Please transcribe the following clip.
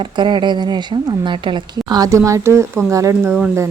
ശർക്കര ആഡ് ചെയ്തതിന് ശേഷം നന്നായിട്ട് ഇളക്കി. ആദ്യമായിട്ട് പൊങ്കാല ഇടുന്നത് കൊണ്ട് തന്നെ.